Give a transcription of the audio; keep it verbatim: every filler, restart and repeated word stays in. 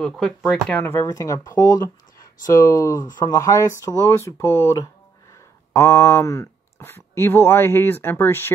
A quick breakdown of everything I pulled. So from the highest to lowest, we pulled um, Evil Eye Hades, Emperor.